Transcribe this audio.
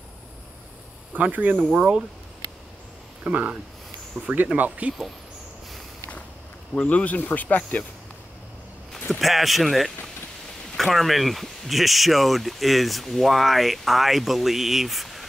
Country in the world? Come on. We're forgetting about people. We're losing perspective. The passion that Carmen just showed is why I believe.